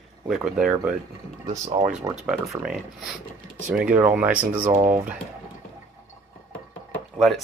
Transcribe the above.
liquid there, but this always works better for me. So you're gonna get it all nice and dissolved. Let it